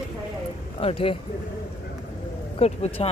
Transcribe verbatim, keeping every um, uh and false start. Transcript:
अठे कट पूछा।